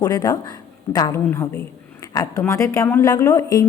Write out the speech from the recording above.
করে দাও, দারুণ হবে। আর তোমাদের কেমন লাগলো এই?